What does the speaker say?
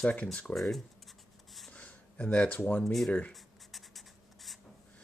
Second squared, and that's 1 meter.